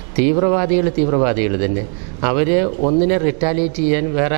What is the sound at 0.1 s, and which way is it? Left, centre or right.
A man's voice, centre.